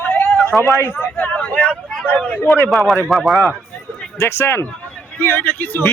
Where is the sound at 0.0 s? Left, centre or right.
Left.